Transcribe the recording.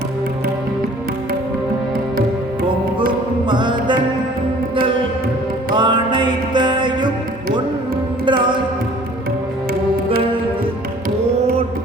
பொங்கும் மதங்கள் அனைத்தையும் ஒன்றாய் புகழ்ந்து.